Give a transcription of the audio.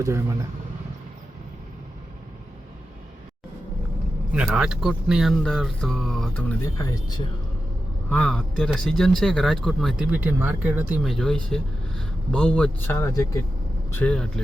જોઈએ મને. રાજકોટની અંદર તો તમને દેખાય જ છે. હા, અત્યારે સિઝન છે કે રાજકોટમાં તિબેટીયન માર્કેટ હતી, મેં જોઈ છે. બહુ જ સારા જેકેટ છે એટલે.